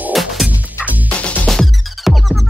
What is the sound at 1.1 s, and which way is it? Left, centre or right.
Music, left.